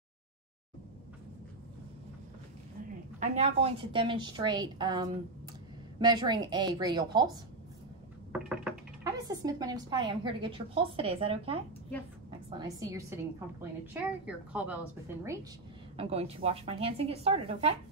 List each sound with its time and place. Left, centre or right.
3.2 s a woman's voice: right
8.3 s knock: centre
9.3 s a woman's voice: centre
16.0 s a woman's voice: right